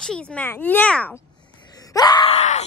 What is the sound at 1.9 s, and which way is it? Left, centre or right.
Groan, centre.